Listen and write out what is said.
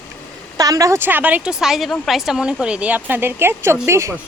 তো আমরা হচ্ছে আবার একটু সাইজ এবং প্রাইসটা মনে করে দিই আপনাদেরকে। 24।